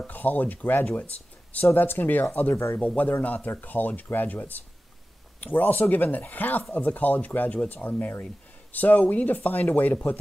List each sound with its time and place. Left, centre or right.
0.0 s speech: left
2.5 s speech: left
3.0 s speech: left